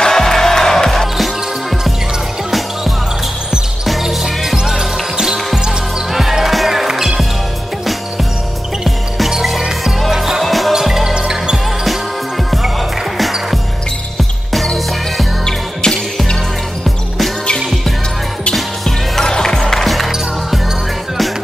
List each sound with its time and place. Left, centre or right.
0.0 s music: centre
0.9 s music: centre
4.0 s music: centre
8.8 s basketball bounce: centre
10.1 s music: centre
10.4 s music: centre
11.1 s basketball bounce: centre
11.5 s music: centre
13.2 s music: centre
15.4 s music: centre
17.6 s music: centre
18.5 s music: centre